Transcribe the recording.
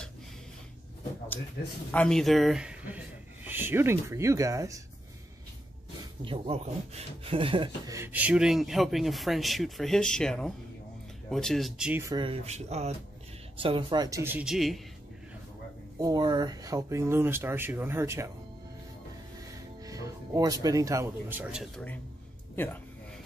I'm either shooting for you guys, you're welcome, shooting, helping a friend shoot for his channel, which is G for Southern Fried TCG, or helping Lunastar shoot on her channel, or spending time with Lunastar 10-3. You know.